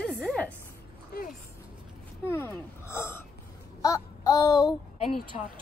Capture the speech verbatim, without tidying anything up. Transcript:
What is this? This. Hmm. Uh-oh. I need to talk.